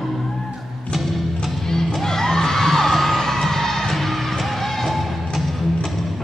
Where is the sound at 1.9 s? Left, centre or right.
Centre.